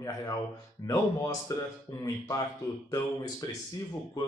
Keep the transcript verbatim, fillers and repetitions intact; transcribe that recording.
Real não mostra um impacto tão expressivo quanto.